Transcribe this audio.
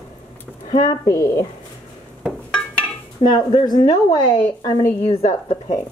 Happy. Now, there's no way I'm going to use up the pink.